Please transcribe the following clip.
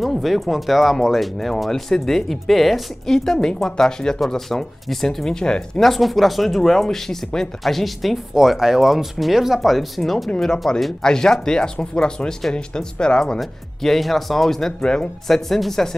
Não veio com uma tela AMOLED, né? Uma LCD IPS e também com a taxa de atualização de 120 Hz. E nas configurações do Realme X50, a gente tem, ó, é um dos primeiros aparelhos, se não o primeiro aparelho, a já ter as configurações que a gente tanto esperava, né? Que é em relação ao Snapdragon 760.